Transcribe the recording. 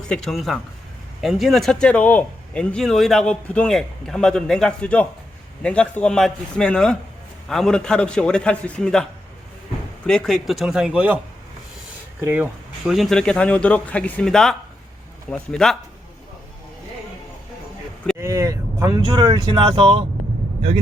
색 정상. 엔진은 첫째로 엔진 오일하고 부동액, 한마디로 냉각수죠. 냉각수만 있으면은 아무런 탈 없이 오래 탈 수 있습니다. 브레이크액도 정상이고요. 그래요. 조심스럽게 다녀오도록 하겠습니다. 고맙습니다. 네, 광주를 지나서.